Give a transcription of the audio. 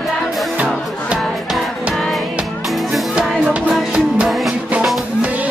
แล้วจะชอบผู้ชายแบบไหน จะได้หลงรักฉันไหมโปรดนึก